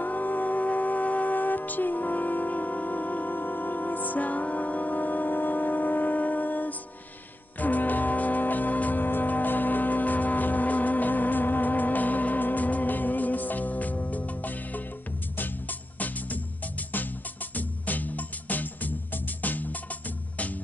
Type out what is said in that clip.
Of Jesus Christ.